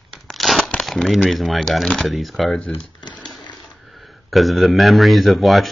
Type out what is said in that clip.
The main reason why I got into these cards is because of the memories of watching.